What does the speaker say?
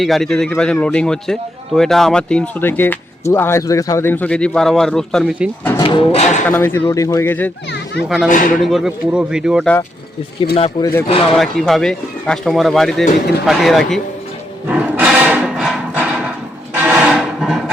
গাড়িতে দেখতে পাচ্ছেন লোডিং হচ্ছে। তো এটা আমার 300 থেকে 250 থেকে 350 KG per hour roaster machine. তো একখানা মেশিন লোডিং হয়ে গেছে, দুখানা মেশিন লোডিং করবে। পুরো ভিডিওটা স্কিপ না করে দেখুন আমরা কিভাবে কাস্টমার বাড়িতে মেশিন পাঠিয়ে রাখি।